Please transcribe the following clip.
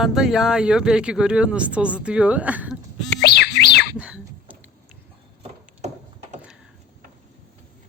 Anda yağıyor. Belki görüyorsunuz tozu diyor.